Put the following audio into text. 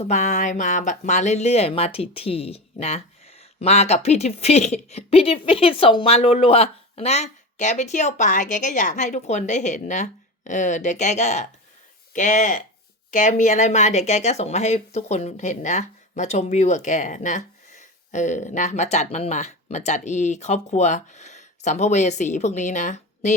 บายมามาเรื่อยๆ มาถี่ๆนะ มากับพี่ทิฟฟี่ พี่ทิฟฟี่ส่งมารัวๆนะ แกไปเที่ยวป่า แกก็อยากให้ทุกคนได้เห็นนะ เออ เดี๋ยวแกก็ แกมีอะไรมา เดี๋ยวแกก็ส่งมาให้ทุกคนเห็นนะ มาชมวิวกับแกนะ เออ นะ มาจัดมันมา มาจัดอีครอบครัวสัมภเวสีพวกนี้นะ นี่